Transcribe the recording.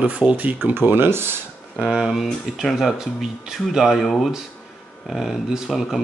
The faulty components. It turns out to be two diodes, and this one comes